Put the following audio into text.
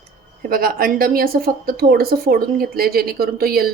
हे बघा, अंड मी असं फक्त थोडंसं फोडून घेतलंय, जेणेकरून तो येल्लो.